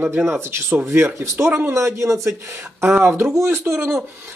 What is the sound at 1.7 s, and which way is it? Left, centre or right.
Speech, right.